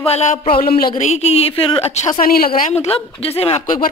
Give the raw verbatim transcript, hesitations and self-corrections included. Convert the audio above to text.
वाला प्रॉब्लम लग रही है कि ये फिर अच्छा सा नहीं लग रहा है। मतलब जैसे मैं आपको एक बार।